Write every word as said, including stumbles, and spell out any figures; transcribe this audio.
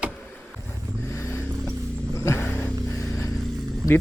Dito.